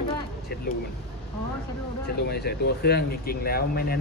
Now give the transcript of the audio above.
ด้วย เช็ดรูมัน อ๋อเช็ดรูด้วย เช็ดรูมันเฉยๆตัวเครื่องจริงๆแล้วไม่แนะ